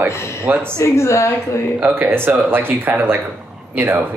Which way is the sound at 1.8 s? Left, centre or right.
Right.